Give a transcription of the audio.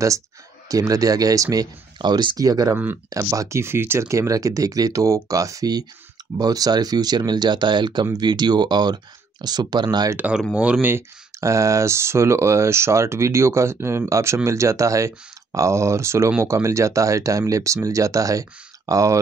Camera दिया गया है इसमें। और इसकी अगर हम बाकी फीचर कैमरा के देख ले तो काफ़ी बहुत सारे फीचर मिल जाता है। Welcome video और सुपर नाइट और मोर में solo short video का ऑप्शन मिल जाता है और स्लोमो का मिल जाता है, टाइम लैप्स मिल जाता है। और।